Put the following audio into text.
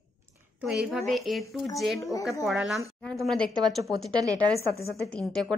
তো এইভাবে A to Z ওকে পড়ালাম। এখানে তোমরা দেখতে পাচ্ছ প্রতিটা লেটারের সাথে সাথে তিনটে করে।